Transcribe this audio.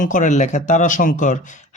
শঙ্করের লেখা, তারাশঙ্কর।